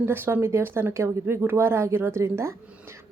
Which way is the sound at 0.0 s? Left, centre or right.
Right.